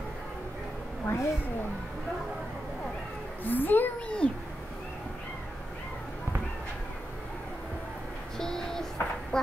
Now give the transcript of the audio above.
Why is it? Zooey! Cheese.